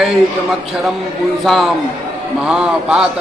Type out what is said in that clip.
एकमक्षरं पुंसां महापात।